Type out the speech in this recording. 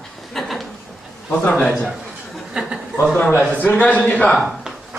Поздравляйте. Поздравляйте. Свергай жениха.